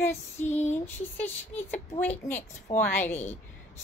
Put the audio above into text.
Scene. She says she needs a break next Friday.